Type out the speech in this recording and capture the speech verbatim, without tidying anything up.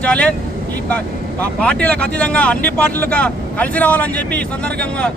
ఈ ప- పార్టీలకు అతీతంగా అన్ని పార్టీలకు కలిసి రావాలని చెప్పి ఈ సందర్భంగా.